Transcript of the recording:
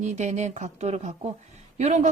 되는 각도를 갖고 이런.